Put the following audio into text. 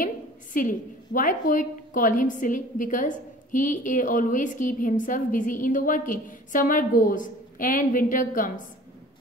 Silly. Why poet call him silly? Because he always keep himself busy in the working. Summer goes and winter comes.